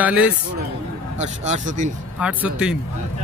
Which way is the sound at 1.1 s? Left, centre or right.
Centre.